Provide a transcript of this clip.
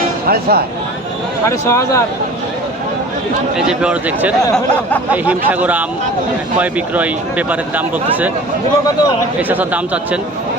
6500। এই যে ভিউয়ার্স দেখছেন, এই হিমসাগর আম ক্রয় বিক্রয় ব্যাপারের দাম বলতেছে। এই চাচার দাম চাচ্ছেন।